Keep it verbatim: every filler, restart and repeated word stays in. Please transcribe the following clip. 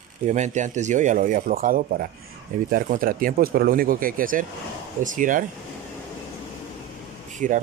Obviamente antes yo ya lo había aflojado para evitar contratiempos, pero lo único que hay que hacer es girar, girar.